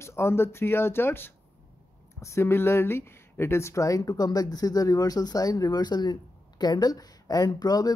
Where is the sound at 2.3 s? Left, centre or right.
Left.